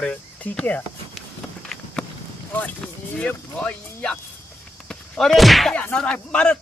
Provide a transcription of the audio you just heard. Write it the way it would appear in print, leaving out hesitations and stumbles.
ठीक है। अरे भैया। अरे। भैया, ना मारे।